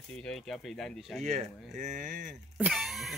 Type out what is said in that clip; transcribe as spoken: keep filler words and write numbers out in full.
You can play dandy shandy. Yeah, yeah.